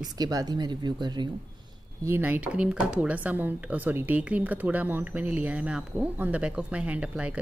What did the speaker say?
उसके बाद ही मैं रिव्यू कर रही हूँ। ये नाइट क्रीम का थोड़ा सा amount, sorry day cream का थोड़ा अमाउंट मैंने लिया है। मैं आपको on the back of my hand apply कर।